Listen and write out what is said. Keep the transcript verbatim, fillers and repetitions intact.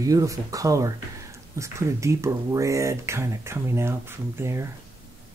Beautiful color. Let's put a deeper red kind of coming out from there.